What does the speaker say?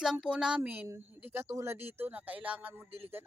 Lang po namin, hindi katulad dito na kailangan mo diligan.